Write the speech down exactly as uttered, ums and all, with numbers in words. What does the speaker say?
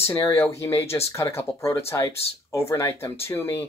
Scenario, he may just cut a couple prototypes, overnight them to me.